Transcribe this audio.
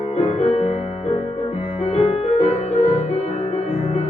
(no speech)